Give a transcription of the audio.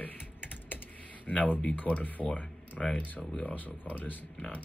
And that would be quarter four, right? So we also call this now.